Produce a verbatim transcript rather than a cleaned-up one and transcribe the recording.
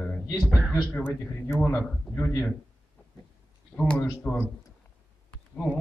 Есть поддержка в этих регионах, люди, думаю, что, ну,